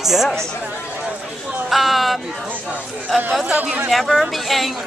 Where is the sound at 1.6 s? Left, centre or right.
Centre.